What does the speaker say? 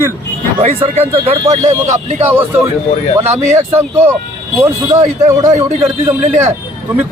की भाई सरकारचं घर पाडलंय, मग आपली काय अवस्था होईल? पण आम्ही एक सांगतो, कोण सुद्धा इथं एवढी गर्दी जमलेली आहे, तुम्ही.